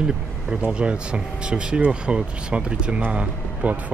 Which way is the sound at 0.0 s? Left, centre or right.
Centre.